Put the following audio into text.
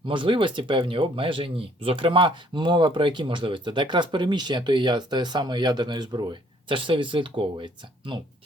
Можливості певні обмежені. Зокрема, мова про які можливості? Та якраз переміщення тої самої ядерної зброї. Це ж все відслідковується. Ну,